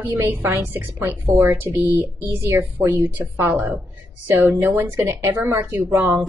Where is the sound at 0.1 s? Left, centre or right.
Right.